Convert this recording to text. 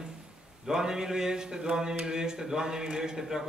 Doamne miluiește, Doamne miluiește, Doamne miluiește, prea.